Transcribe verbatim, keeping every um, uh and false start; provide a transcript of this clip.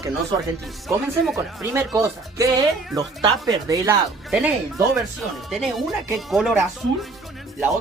Que no soy argentino. Comencemos con la primera cosa, que es los tuppers de helado. Tenéis dos versiones. Tenéis una que es color azul, la otra.